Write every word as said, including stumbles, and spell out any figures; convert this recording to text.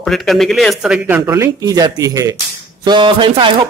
Operate करने के लिए इस तरह की कंट्रोलिंग की जाती है। So friends, I hope.